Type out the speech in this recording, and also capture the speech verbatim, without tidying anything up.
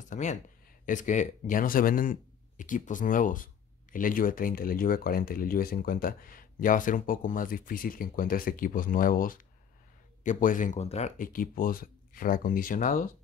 También es que ya no se venden equipos nuevos. El L G V treinta, el L G V cuarenta, el L G V cincuenta ya va a ser un poco más difícil que encuentres equipos nuevos, que puedes encontrar equipos reacondicionados.